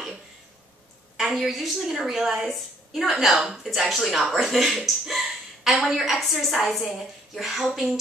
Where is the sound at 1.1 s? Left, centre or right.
Centre.